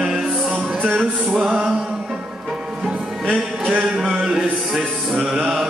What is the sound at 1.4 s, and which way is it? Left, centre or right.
Music, centre.